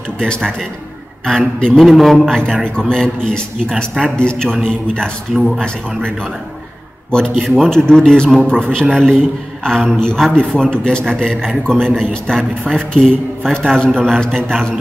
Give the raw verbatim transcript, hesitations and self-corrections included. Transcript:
To get started. And the minimum I can recommend is you can start this journey with as low as a hundred dollars. But if you want to do this more professionally and you have the fund to get started, I recommend that you start with five K, five thousand dollars, ten thousand.